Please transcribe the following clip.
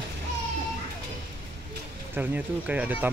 Hotelnya itu kayak ada taman.